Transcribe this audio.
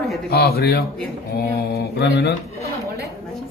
아, 그래요? 예. 그러면은.